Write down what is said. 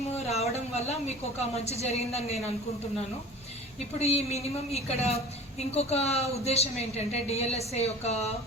రావడం వల్ల మీకు ఒక మంచి జరిగిందని నేను అనుకుంటున్నాను. ఇప్పుడు ఈ మినిమం ఇక్కడ ఇంకొక ఉద్దేశం ఏంటంటే డిఎల్ఎస్ఏ యొక్క